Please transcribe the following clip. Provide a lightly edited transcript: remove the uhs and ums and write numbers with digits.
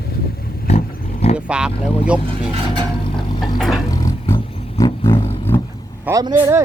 เดี๋ยวฝากแล้วก็ยกนี่ ถอยมานี่เลย